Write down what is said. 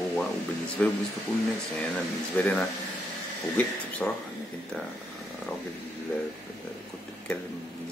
هو وبالنسبة له وبالنسبة لكل الناس. يعني أنا بالنسبة لي أنا فوجئت بصراحة انك انت راجل كنت بتتكلم.